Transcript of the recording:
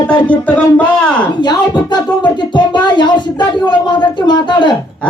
ಮಾತಾಡ್ತಿ ತಗೊಂಬಾ. ನೀ ಯಾವ ಬುಕ್ಕ ತೊಗೊಂಬರ್ತಿ ತೊಂಬ, ಯಾವ ಸಿದ್ಧಾಟಿಗೆ ಒಳಗೆ ಮಾತಾಡ್ತಿ ಮಾತಾಡ.